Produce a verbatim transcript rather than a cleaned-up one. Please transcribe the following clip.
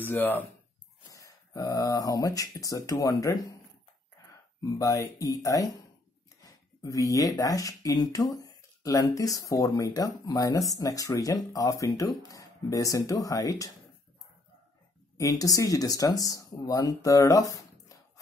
Uh, uh, how much? It's a two hundred by E I V A dash into length is four meter minus next region half into base into height into C G distance one third of.